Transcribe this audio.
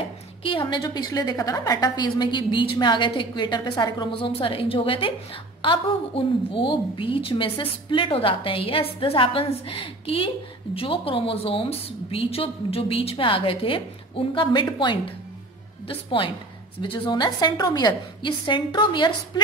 कि हमने जो पिछले देखा था ना मेटाफेज में कि बीच में आ गए थे, इक्वेटर पे सारे क्रोमोसोम्स अरेंज हो गए थे, अब उन वो बीच में से स्प्लिट हो जाते हैं। Yes, this happens कि जो क्रोमोसोम्स बीच में आ गए थे उनका mid point, this point which is known as centromere, ये सेंट्रोमियर स्प्लिट।